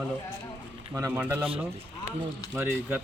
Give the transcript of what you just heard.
మన మండలంలో మరి గత